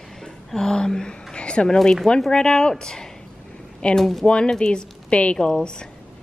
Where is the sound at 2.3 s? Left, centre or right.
Left.